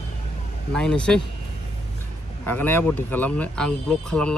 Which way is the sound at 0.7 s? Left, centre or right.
Centre.